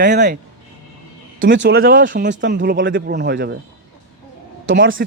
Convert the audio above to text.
নাই, তুমি চলে যাওয়া শূন্যস্থান ধুলোবালিতে পূরণ হয়ে যাবে। তোমার।